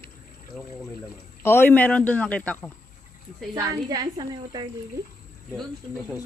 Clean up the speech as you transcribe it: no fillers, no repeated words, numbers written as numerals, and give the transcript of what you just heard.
Ewan ko kung may laman. Oo, meron doon nakita ko. Sa ilalim. Saan? Diyan sa may water lily? Doon sa may